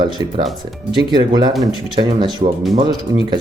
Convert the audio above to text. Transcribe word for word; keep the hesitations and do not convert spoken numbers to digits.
Dalszej pracy. Dzięki regularnym ćwiczeniom na siłowni możesz unikać